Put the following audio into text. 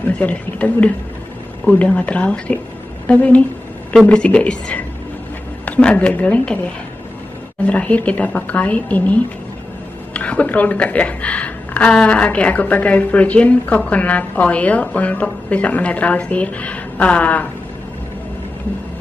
Masih ada sedikit, tapi udah nggak terlalu sih. Tapi ini udah bersih, guys. Cuma agak-agak lengket ya. Dan terakhir kita pakai ini. Aku terlalu dekat ya. Oke, aku pakai virgin coconut oil untuk bisa menetralisir.